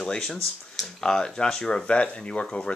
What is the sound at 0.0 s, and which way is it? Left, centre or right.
Speech, centre.